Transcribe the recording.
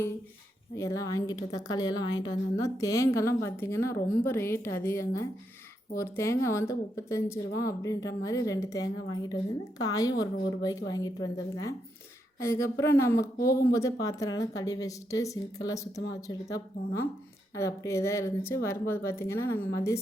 எல்லாம் வாங்கிட்டு, தக்காளி எல்லாம் வாங்கிட்டு வந்திருந்தோம். தேங்காய்லாம் பார்த்திங்கன்னா ரொம்ப ரேட் அதிகங்க. ஒரு தேங்காய் வந்து 35 ரூபா அப்படின்ற மாதிரி 2 தேங்காய் வாங்கிட்டு வந்திருந்தேன். காயும் ஒரு 100 ரூபாய்க்கு வாங்கிட்டு வந்திருந்தேன். அதுக்கப்புறம் நம்ம போகும்போதே பாத்திரம்லாம் கழுவி வச்சுட்டு சிங்க்கெல்லாம் சுத்தமாக வச்சுட்டு தான் போனோம். அது அப்படியே தான் இருந்துச்சு. வரும்போது பார்த்திங்கன்னா நாங்கள் மதிய.